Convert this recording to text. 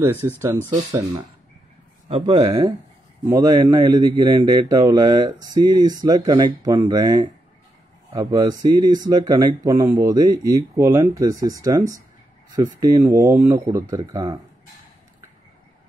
Resistances என்ன? அப்போ என்ன எழுதிக்கிறேன்? டேட்டாவில் சீரீஸில் கனெக்ட் பண்ணுறேன். அப்போ சீரீஸில் கனெக்ட் பண்ணும்போது ஈக்குவலண்ட் ரெசிஸ்டன்ஸ் 15 ஓம்னு கொடுத்துருக்கான்.